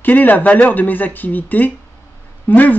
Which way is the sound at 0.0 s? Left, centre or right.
Left.